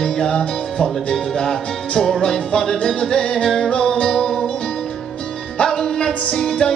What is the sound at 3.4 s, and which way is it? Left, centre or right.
Music, centre.